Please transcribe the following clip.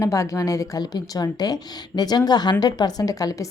భాగ్యం అనేది కల్పించు అంటే నిజంగా 100% కల్పిస్తారు.